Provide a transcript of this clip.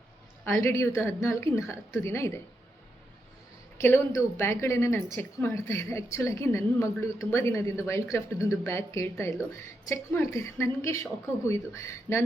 Already ಇವತ್ತು 14, ಇನ್ನು 10 ದಿನ ಇದೆ. ಕೆಲವೊಂದು ಬ್ಯಾಗ್ಗಳನ್ನು ನಾನು ಚೆಕ್ ಮಾಡ್ತಾ ಇದ್ದೆ. ಆ್ಯಕ್ಚುಲಾಗಿ ನನ್ನ ಮಗಳು ತುಂಬ ದಿನದಿಂದ ವೈಲ್ಡ್ ಕ್ರಾಫ್ಟದೊಂದು ಬ್ಯಾಗ್ ಕೇಳ್ತಾ ಇದ್ಲು. ಚೆಕ್ ಮಾಡ್ತಾಯಿದ್ದೆ, ನನಗೆ ಶಾಕ್ ಆಗೋಯಿತು. ನಾನು.